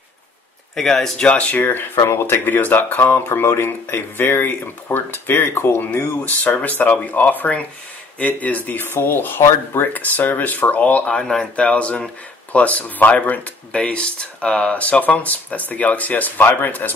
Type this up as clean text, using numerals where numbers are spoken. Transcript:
Hey guys, Josh here from mobiletechvideos.com promoting a very important, very cool new service that I'll be offering. It is the full hard brick service for all i9000 plus Vibrant based cell phones. That's the Galaxy S Vibrant as